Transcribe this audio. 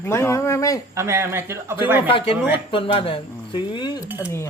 ไม่ เอาแม่ แม่จะเอาไป ซื้อมาฝากเจนุช เพิ่นว่าเนี่ย ซื้ออันนี้